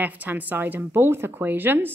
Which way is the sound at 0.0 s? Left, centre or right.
Right.